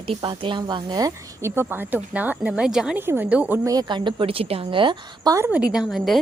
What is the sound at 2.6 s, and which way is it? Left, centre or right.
Speech, centre.